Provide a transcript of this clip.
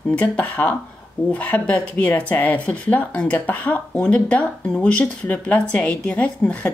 نقطعها، وحبه كبيرة تاع فلفله نقطعها، ونبدا نوجد في le plat تاعي direct.